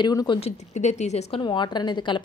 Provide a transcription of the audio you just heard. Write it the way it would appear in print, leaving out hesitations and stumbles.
పెరుగును కొంచెం తిక్కిదే తీసేసుకొని వాటర్ అనేది.